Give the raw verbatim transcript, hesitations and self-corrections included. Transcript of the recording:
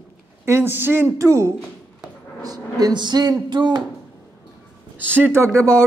In scene two, in scene two, she talked about.